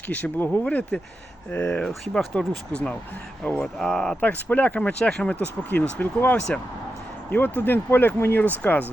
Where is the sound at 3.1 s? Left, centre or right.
Left.